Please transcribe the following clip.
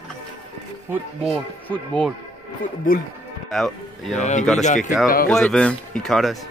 Football, football, football. Out, you know, he got us kicked out because of him. He caught us.